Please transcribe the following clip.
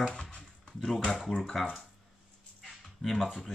Druga kulka. Nie ma co tutaj.